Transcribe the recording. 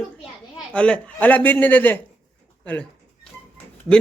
અલે અલે, બીન ને દે દે. અલે.